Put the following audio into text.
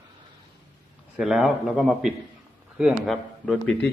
เสร็จแล้วเราก็มาปิดเครื่องครับ โดยปิดที่